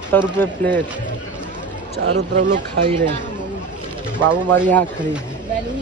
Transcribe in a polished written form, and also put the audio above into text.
70 रुपये प्लेट। चारों तरफ लोग खा ही रहे हैं। बाबू हमारी यहाँ खड़ी है।